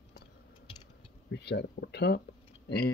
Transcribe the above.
Reach that for top. And